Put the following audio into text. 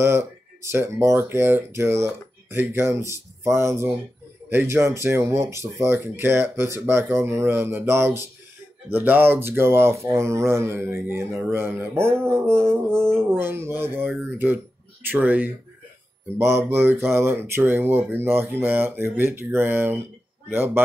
Up, sit and bark at it until he comes, finds them. He jumps in, whoops the fucking cat, puts it back on the run. The dogs go off on the running again. They run up, run, motherfucker, to a tree. And Bob Bluey climb up the tree and whoop him, knock him out. He'll hit the ground. They'll